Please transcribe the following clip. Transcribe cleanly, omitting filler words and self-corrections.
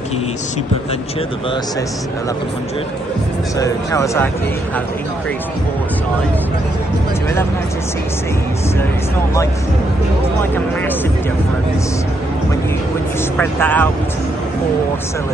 Super Venture, the Versys 1100. So Kawasaki has increased the bore size to 1100 cc, so it's not like a massive difference when you spread that out between four cylinders.